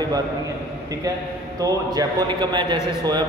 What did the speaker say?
बात नहीं है, ठीक है। तो जैपोनिकम है, जैसे सोया।